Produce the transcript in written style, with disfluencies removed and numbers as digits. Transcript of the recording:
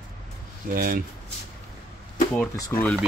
Then fourth screw will be.